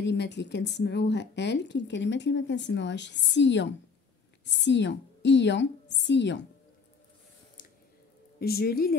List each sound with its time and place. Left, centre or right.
0.0 s a woman's voice: left
8.4 s speech: left